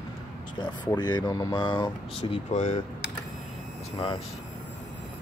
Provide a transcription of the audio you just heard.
It's got 48 on the mile, CD player. That's nice.